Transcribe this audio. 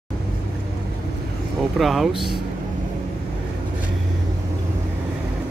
Opera House.